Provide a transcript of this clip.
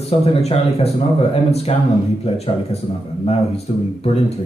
Something like Charlie Casanova, Emmett Scanlon, he played Charlie Casanova, and now he's doing brilliantly.